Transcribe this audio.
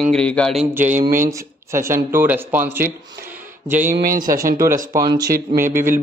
Regarding JEE Mains session 2 response sheet. JEE Mains session 2 response sheet maybe will